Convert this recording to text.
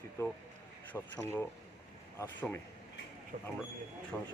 স্থিত সৎসঙ্গ আশ্রমে আমরা।